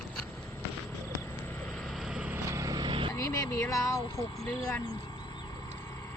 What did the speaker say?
อันนี้เบบีเรา6 เดือน